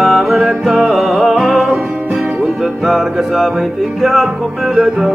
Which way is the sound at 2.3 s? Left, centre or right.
Centre.